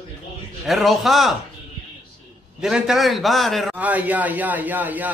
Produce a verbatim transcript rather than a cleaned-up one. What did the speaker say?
Es roja. Debe entrar el V A R. Ay, ay, ay, ay, ay.